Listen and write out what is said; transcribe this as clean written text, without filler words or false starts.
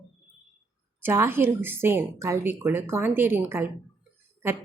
Zakir Hussein கல்விக்குழு காந்தியடிகளின்.